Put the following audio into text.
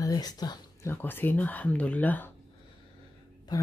Esta la cocina, alhamdulillah.